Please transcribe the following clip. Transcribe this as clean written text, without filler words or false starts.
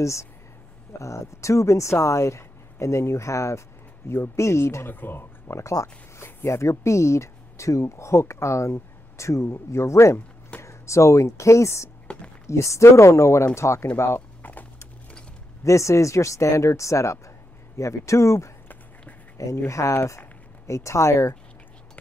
The tube inside, and then you have your bead. It's 1 o'clock. 1 o'clock. You have your bead to hook on to your rim. So in case you still don't know what I'm talking about, this is your standard setup. You have your tube and you have a tire.